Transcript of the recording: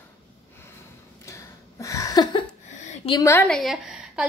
Gimana ya?